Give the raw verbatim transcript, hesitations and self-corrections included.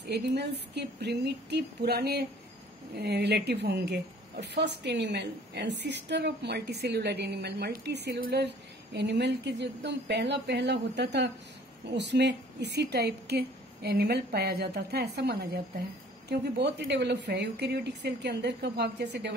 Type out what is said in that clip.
Animals के primitive पुराने relative होंगे। और first animal ancestor of multicellular animal, multicellular animal के जो एकदम पहला पहला होता था उसमें इसी टाइप के एनिमल पाया जाता था, ऐसा माना जाता है, क्योंकि बहुत ही डेवलप है। यूकैरियोटिक सेल के अंदर का भाग जैसे डेवलप।